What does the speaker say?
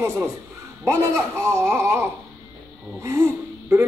Mısınız? Bana da... Aa, benim.